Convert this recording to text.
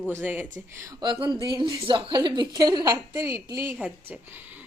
বসে গেছে। ও এখন দিন সকালে বিকেল রাতের ইডলিই খাচ্ছে।